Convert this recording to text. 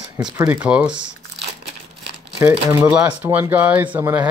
He's pretty close. Okay, and the last one, guys, I'm gonna